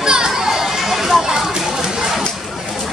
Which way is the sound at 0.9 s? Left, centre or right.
Centre.